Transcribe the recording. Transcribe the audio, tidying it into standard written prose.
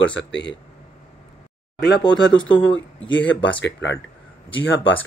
कर सकते हैं। अगला पौधा दोस्तों ये है बास्केट प्लांट। जी हाँ, बास्केट।